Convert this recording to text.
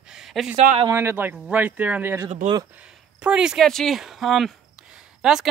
If you saw, I landed like right there on the edge of the blue. Pretty sketchy. That's